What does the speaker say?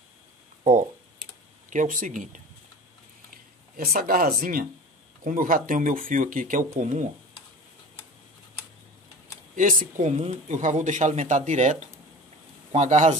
Ó, que é o seguinte. Essa garrazinha, como eu já tenho meu fio aqui, que é o comum, ó, esse comum eu já vou deixar alimentar direto com a garrazinha.